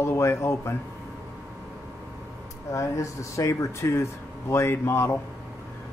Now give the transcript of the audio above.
All the way open. Is the Saburtooth blade model.